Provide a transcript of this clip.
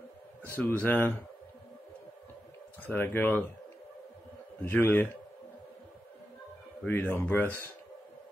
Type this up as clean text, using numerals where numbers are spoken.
Suzanne, so that girl, Julia, read on breast.